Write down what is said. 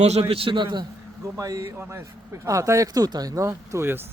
Może być na te. Guma i ona jest wpychana. A, tak jak tutaj, no, tu jest.